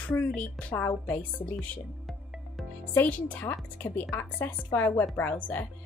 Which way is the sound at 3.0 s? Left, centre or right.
Left.